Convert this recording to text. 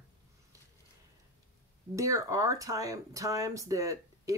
There are times that